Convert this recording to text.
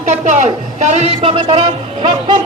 থাকতে হয়, শারীরিকভাবে তারা সক্ষম।